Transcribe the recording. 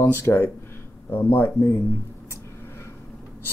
Landscape might mean.